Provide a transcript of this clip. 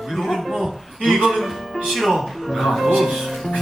이거는 싫어. 야, 너.